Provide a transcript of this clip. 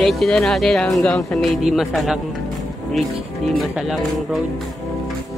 Diretso na natin hanggang sa may Dimasalang Bridge, Dimasalang Road.